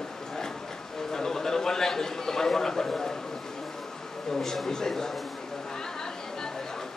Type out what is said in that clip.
આ તો વધારે ઓનલાઈન થઈ ગયું, તમારે રાખવાનું. એવું છે.